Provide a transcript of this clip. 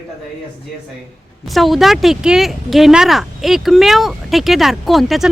SGS आहे. 14 ठेके घेणारा एकमेव ठेकेदार कोण, त्याचं?